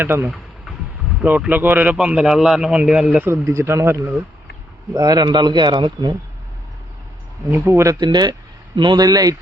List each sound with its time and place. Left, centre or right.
0.0 s speech: right
1.5 s a man's voice: right
3.2 s speech: right
4.9 s a man's voice: right
7.5 s speech: right
7.9 s speech: right